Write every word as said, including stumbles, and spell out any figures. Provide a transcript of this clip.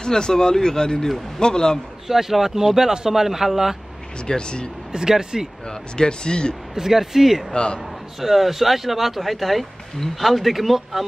Isla Soomaali u yaqaaniniyo ma balaanba. Su-aasha labaad, mobile af Soomaali maxaa la dhahaa? Isgaarsiiye. Isgaarsii. Isgaarsiiye. Isgaarsiiye. Ah. Su- su-aasha labaad waxay tahay hal degmo ama.